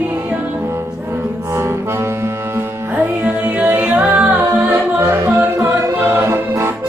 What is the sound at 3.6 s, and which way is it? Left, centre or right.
Music, right.